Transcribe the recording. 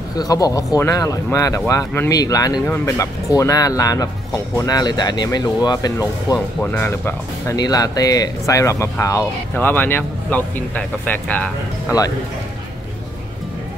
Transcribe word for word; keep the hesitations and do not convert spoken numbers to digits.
คือเขาบอกว่าโคน่าอร่อยมากแต่ว่ามันมีอีกร้านหนึ่งที่มันเป็นแบบโคน่าร้านแบบของโคน่าเลยแต่อันนี้ไม่รู้ว่าเป็นโรงคั่วของโคน่าหรือเปล่า อันนี้ลาเต้ไซรัปมะพร้าวแต่ว่าวันนี้เรากินแต่กาแฟกาอร่อย